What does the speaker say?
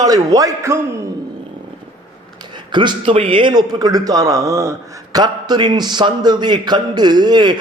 வாய்க்கும். கிறிஸ்துவை ஏன் ஒப்பு கொடுத்தானா? கர்த்தரின் சந்ததியை கண்டு.